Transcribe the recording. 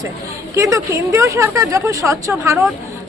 কিন্তু কেন্দ্রীয় সরকার যখন স্বচ্ছ ভারত,